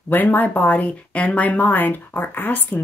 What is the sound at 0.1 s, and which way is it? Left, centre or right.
Speech, left.